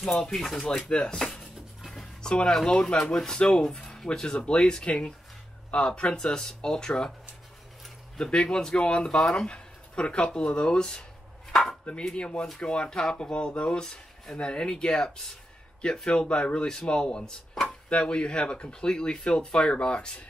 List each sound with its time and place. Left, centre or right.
0.0 s speech: centre
0.8 s speech: centre
1.1 s chopping: centre
2.2 s speech: centre
8.2 s speech: centre